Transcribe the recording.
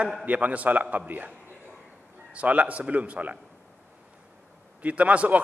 Dia panggil solat qabliyah. Solat sebelum solat. Kita masuk waktu.